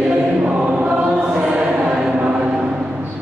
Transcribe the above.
Linh hồn con sẽ lành mạnh.